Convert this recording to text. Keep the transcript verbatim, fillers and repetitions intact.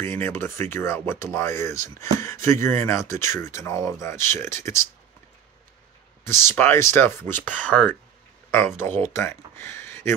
being able to figure out what the lie is and figuring out the truth and all of that shit. It's the spy stuff was part of the whole thing. It